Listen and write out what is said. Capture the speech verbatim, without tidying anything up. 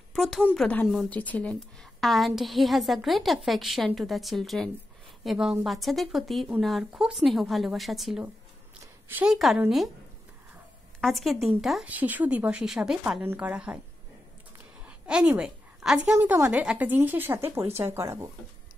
প্রথম প্রধানমন্ত্রী ছিলেন। And he has a great affection to the children. এবং বাচ্চাদের প্রতি উনার খুব স্নেহ ভালোবাসা ছিল। সেই কারণে আজকের দিনটা শিশু দিবস হিসাবে পালন করা হয়। এনিওয়ে, আজকে আমি তোমাদের একটা জিনিসের সাথে পরিচয় করাবো।